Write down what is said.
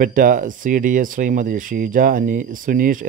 CDS Shrimati Sheeja Suneesh.